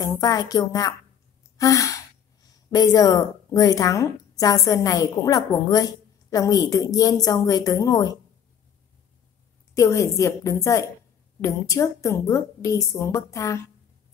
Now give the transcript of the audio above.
Sánh vai kiêu ngạo. Bây giờ người thắng, giang sơn này cũng là của ngươi, lòng ủy tự nhiên do ngươi tới ngồi. Tiêu Hề Diệp đứng dậy, đứng trước từng bước đi xuống bậc thang.